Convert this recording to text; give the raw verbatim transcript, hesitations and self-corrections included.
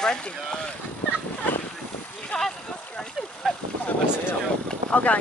I'll go.